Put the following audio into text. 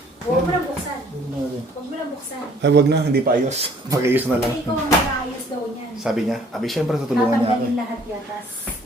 Huwag mo nang buksan. Huwag mo nang buksan. Ay, wag na, hindi pa ayos. Pag-ayos na lang. Hindi ko ang mag-aayos daw niyan. Sabi niya, abi, syempre tutulungan niya ako. Tatanggalin lahat yatas.